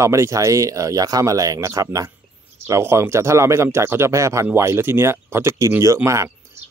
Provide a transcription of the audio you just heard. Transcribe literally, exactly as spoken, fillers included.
เราไม่ได้ใช้ยาฆ่าแมลงนะครับนะ เราคอยกำจัดถ้าเราไม่กำจัดเขาจะแพร่พันธุ์ไวแล้วทีเนี้ยเขาจะกินเยอะมาก